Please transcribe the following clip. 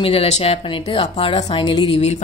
மீடியாவில் ஷேர் பண்ணிட்டு அப்பாடா ஃபைனலி ரிவீல்.